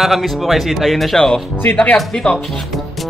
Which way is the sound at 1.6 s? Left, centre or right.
Left.